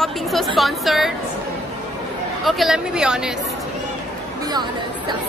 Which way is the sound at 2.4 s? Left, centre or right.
Centre.